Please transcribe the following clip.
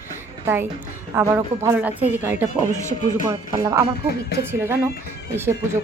তাই আমারও খুব ভালো লাগছে যে গাড়িটা অবশেষে পুজো করাতে পারলাম। আমার খুব ইচ্ছে ছিল জানো এসে পুজো।